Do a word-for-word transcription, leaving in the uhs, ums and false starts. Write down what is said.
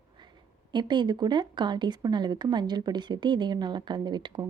இப்போ இது கூட கால் டீஸ்பூன் அளவுக்கு மஞ்சள் பொடி சேர்த்து இதையும் நல்லா கலந்து விட்டுக்கோங்க.